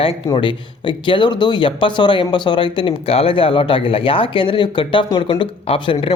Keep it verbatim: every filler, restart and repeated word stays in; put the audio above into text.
Rank ನೋಡಿ. ಕೆಲವ್ರದ್ದು ಎಪ್ಪತ್ತು ಸಾವಿರ, ಎಂಬತ್ತು ಸಾವಿರ ಐತೆ, ನಿಮ್ಮ ಕಾಲೇಜೇ ಅಲಾಟ್ ಆಗಿಲ್ಲ. ಯಾಕೆ ಅಂದರೆ ನೀವು ಕಟ್ ಆಫ್ ನೋಡಿಕೊಂಡು ಆಪ್ಷನ್ ಎಂಟ್ರಿ.